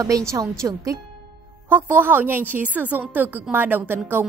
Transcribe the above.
Bên trong trường kích, Hoắc Vũ Hạo nhanh trí sử dụng Tử Cực Ma Đồng tấn công.